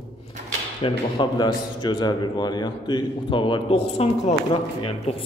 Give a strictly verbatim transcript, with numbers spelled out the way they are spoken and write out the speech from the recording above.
Yəni baxa bilərsiniz, gözəl bir variantdır. Otaqlar doxsan kvadratdır, yəni doxsan.